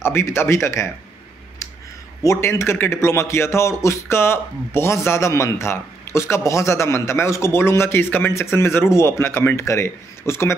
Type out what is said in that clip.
अभी तक है। वो 10th करके डिप्लोमा किया था और उसका बहुत ज़्यादा मन था, उसका बहुत ज़्यादा मन था। मैं उसको बोलूँगा कि इस कमेंट सेक्शन में ज़रूर वो अपना कमेंट करे, उसको मैं।